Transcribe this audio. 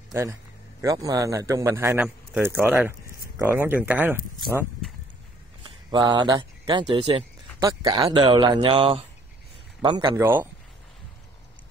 Đây nè, gốc này trung bình 2 năm thì cỡ đây rồi, cỡ ngón chân cái rồi. Đó. Và đây các anh chị xem, tất cả đều là nho bấm cành gỗ.